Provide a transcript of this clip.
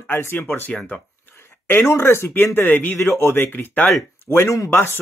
Al 100%. En un recipiente de vidrio o de cristal o en un vaso.